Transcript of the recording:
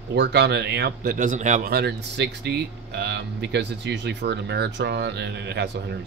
Work on an amp that doesn't have 160 because it's usually for an Ameritron and it has